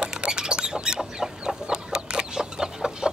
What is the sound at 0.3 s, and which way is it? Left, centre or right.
Chicken, centre.